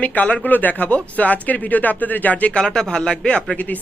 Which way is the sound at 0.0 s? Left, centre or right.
Left.